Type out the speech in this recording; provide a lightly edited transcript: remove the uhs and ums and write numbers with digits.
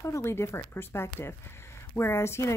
Totally different perspective. Whereas, you know,